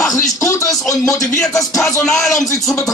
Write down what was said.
Fachlich gutes und motiviertes Personal, um sie zu betreiben.